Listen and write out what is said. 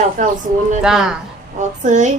90 เลย จ้า ออกเสย